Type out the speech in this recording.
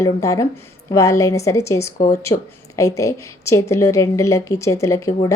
ఉంటారో వాళ్ళైనా సరే చేసుకోవచ్చు. అయితే చేతులు రెండులకి చేతులకి కూడా.